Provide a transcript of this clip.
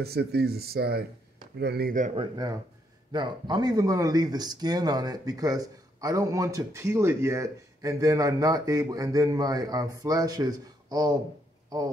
Set these aside. We don't need that right now. Now, I'm even going to leave the skin on it because I don't want to peel it yet, and then I'm not able, and then my flesh is all